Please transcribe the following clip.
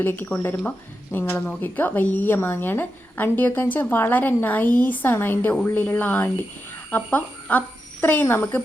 കൊണ്ടുവരുമ്പോൾ നിങ്ങൾ നോക്കിക്കോ, വലിയ മാങ്ങയാണ്. അണ്ടിയൊക്കെ വെച്ചാൽ വളരെ നൈസാണ് അതിന്റെ ഉള്ളിലുള്ള ആ അണ്ടി. അപ്പം അത്രയും നമുക്ക്.